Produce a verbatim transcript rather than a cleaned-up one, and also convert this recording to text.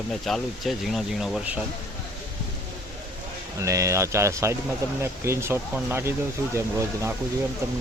ચાલુ જ છે ઝીણો ઝીણો વરસાદ. અને આ સાઈડમાં તમને સ્ક્રીનશોટ પણ નાખી દઉં છું, જેમ રોજ નાખું છું એમ તમને.